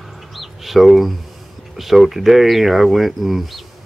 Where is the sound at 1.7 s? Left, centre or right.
Centre.